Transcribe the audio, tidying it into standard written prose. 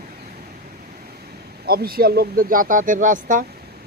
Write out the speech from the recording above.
Official লোকদের যাতায়াতের রাস্তা।